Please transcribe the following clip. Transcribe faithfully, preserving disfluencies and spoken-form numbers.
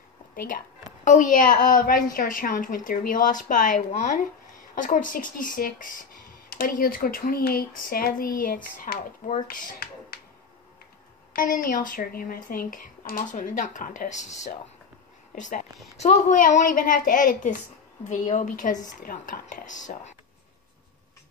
What they got. Oh yeah, uh, Rising Stars Challenge went through. We lost by one. I scored sixty-six. Buddy Hield scored twenty-eight. Sadly, it's how it works. I'm in the All-Star game, I think. I'm also in the dunk contest, so there's that. So luckily, I won't even have to edit this video because it's the dunk contest, so.